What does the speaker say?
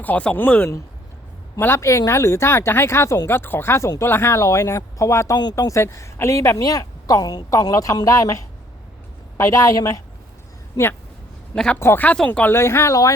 ขอ20,000มารับเองนะ หรือถ้าจะให้ค่าส่งก็ขอค่าส่งตัวละ500นะ เพราะว่าต้องเซ็ตอะไรแบบเนี้ยกล่องเราทำได้ไหม ไปได้ใช่ไหม เนี่ย นะครับ ขอค่าส่งก่อนเลย500